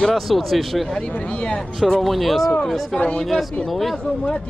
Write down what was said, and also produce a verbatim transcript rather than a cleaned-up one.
Grasuții și, și Românescu. Crezi că Românescu nu-i?